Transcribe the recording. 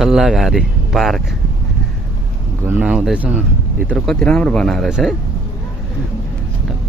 सल्लाघारी park घुम्न आउँदैछौँ। भित्र कति राम्रो बनाएर रहेछ है।